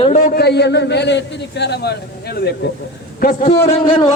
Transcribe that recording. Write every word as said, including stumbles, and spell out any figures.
ಎರಡೂ ಕೈಯನ್ನು ಮೇಲೆ ಎತ್ತಿ ಧಿಕ್ಕಾರ ಮಾಡ- ಹೇಳಬೇಕು. ಕಸ್ತೂರಂಗನ್.